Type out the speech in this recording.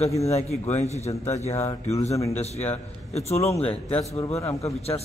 कितें जाय की गोंयची जनता जी आहा, ट्युरिजम इंडस्ट्री आहा, ते चलोवंक जाय. त्याच बरोबर आमकां विचार.